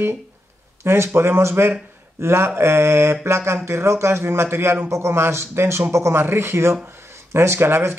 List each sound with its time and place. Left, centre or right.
0.8 s speech: right